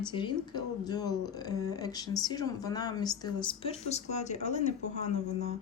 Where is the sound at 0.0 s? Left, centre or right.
Centre.